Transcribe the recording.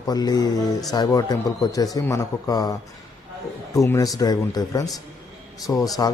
పల్లి సాయిబాబా టెంపుల్కి వచ్చేసి మనకు ఒక 2 minutes drive ఉంటుంది ఫ్రెండ్స్. సో.